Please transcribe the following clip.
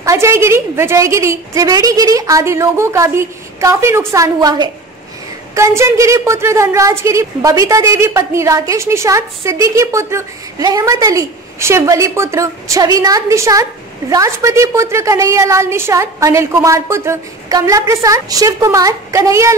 अजय गिरी, विजय गिरी, त्रिवेणी गिरी आदि लोगों का भी काफी नुकसान हुआ है। कंचन गिरी पुत्र धनराज गिरी, बबीता देवी पत्नी राकेश निषाद, सिद्दीकी पुत्र रहमत अली, शिववली पुत्र छविनाथ निषाद, राजपति पुत्र कन्हैया लाल निषाद, अनिल कुमार पुत्र कमला प्रसाद, शिव कुमार, कन्हैया।